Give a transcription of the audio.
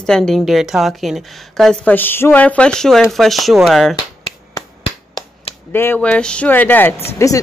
Standing there talking, because for sure, for sure, for sure, they were sure that this is.